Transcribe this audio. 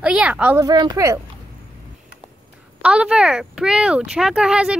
Oh yeah, Oliver and Prue. Oliver, Prue, Tracker hasn't